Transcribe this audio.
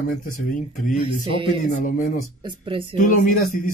Se ve increíble. Su opening a lo menos. Es precioso. Tú lo miras y dices.